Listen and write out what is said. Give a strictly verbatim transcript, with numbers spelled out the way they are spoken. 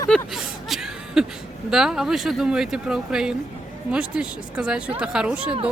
Да, а вы что думаете про Украину? Можете сказать что-то хорошее, доброе?